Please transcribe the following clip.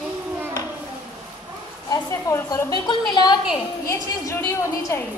ऐसे फोल्ड करो, बिल्कुल मिला के, ये चीज़ जुड़ी होनी चाहिए।